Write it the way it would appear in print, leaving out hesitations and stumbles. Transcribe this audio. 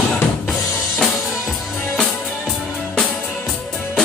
(no speech)